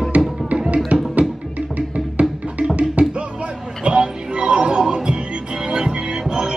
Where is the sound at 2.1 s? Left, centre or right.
Right.